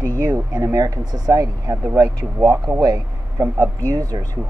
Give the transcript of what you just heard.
Do you, in American society, have the right to walk away from abusers who